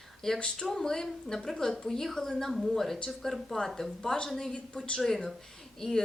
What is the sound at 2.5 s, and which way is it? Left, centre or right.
Speech, centre.